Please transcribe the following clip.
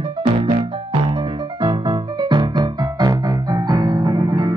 (no speech)